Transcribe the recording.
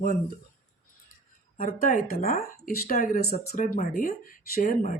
1. ಅರ್ಥ ಆಯ್ತಲ್ಲ? ಇಷ್ಟ ಆಗಿರೋ ಸಬ್ಸ್ಕ್ರೈಬ್ ಮಾಡಿ, ಶೇರ್ ಮಾಡಿ.